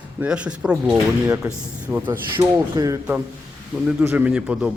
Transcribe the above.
Ну, я щось пробував, вони якось от щолкають там. Ну, не дуже мені подобається.